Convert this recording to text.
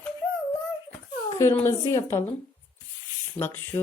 Kırmızı yapalım. Bak şu.